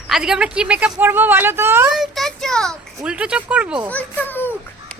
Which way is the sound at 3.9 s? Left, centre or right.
Centre.